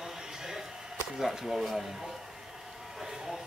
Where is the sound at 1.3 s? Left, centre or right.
Centre.